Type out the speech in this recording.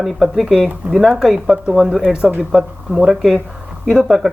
ಪತ್ರಿಕೆ ದಿನಾಂಕ 20-1-2023ಕ್ಕೆ ಇದು ಪ್ರಕಟ.